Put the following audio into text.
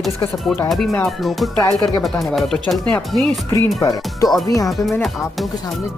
का सपोर्ट आया। अभी मैं आप लोगों को ट्रायल करके बताने वाला हूँ, तो चलते हैं अपनी स्क्रीन पर। तो अभी यहाँ पे मैंने आप लोगों के सामने